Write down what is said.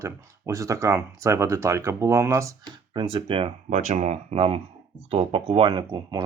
Ось така зайва деталька була у нас. В принципі, бачимо, нам хто пакувальнику можна.